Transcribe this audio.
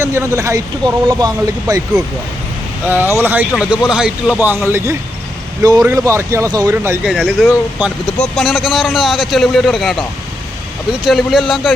എന്ത് ചെയ്യണം വെച്ചാൽ ഹൈറ്റ് കുറവുള്ള ഭാഗങ്ങളിലേക്ക് ബൈക്ക് വെക്കുക. അതുപോലെ ഹൈറ്റ് ഉണ്ട്, ഇതുപോലെ ഹൈറ്റുള്ള ഭാഗങ്ങളിലേക്ക് ലോറികൾ പാർക്ക് ചെയ്യാനുള്ള സൗകര്യം ഉണ്ടാക്കി കഴിഞ്ഞാൽ ഇതിപ്പോൾ പണി നടക്കുന്ന കാരണം ആകെ ചെളിപിളിയായിട്ട് കിടക്കണം കേട്ടോ. അപ്പോൾ ഇത് ചെളിപിളിയെല്ലാം.